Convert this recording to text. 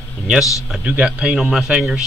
And yes, I do got paint on my fingers.